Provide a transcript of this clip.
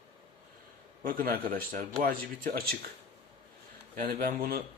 Bakın arkadaşlar, bu IGBT açık. Yani ben bunu